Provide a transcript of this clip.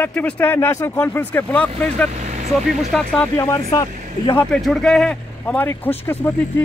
Activist है, national conference के block president Sophie Mushtaq साहब भी हमारे साथ यहाँ पे जुड़ गए हैं। हमारी खुशकिस्मती की।